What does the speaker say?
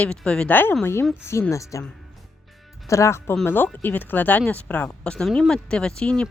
Відповідає моїм цінностям. Страх помилок і відкладання справ – основні мотиваційні.